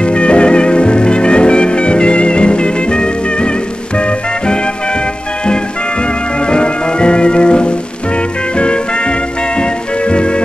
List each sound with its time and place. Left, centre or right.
0.0 s music: left